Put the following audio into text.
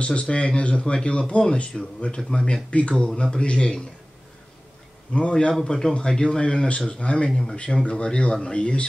Состояние захватило полностью в этот момент пикового напряжения. Но я бы потом ходил, наверное, со знаменем и всем говорил, оно есть.